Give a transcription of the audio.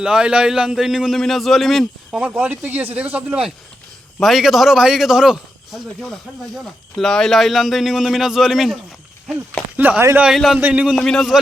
লা ইলাহা ইল্লা আনতা ইন্নী কুনতু মিনাজ জালিমিন। আমার গলা টিপতে গিয়েছে, দেখো আব্দুল্লাহ ভাই। ভাইকে ধরো, ভাইকে ধরো। খালিদ ভাই যেও না, খালিদ ভাই যেও না। লা ইলাহা ইল্লা আনতা ইন্নী কুনতু মিনাজ জালিমিন। লা ইলাহা ইল্লা আনতা ইন্নী কুনতু মিনাজ।